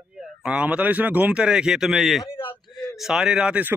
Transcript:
हाँ, मतलब इसमें घूमते रहे खेत में ये सारी रात इसको।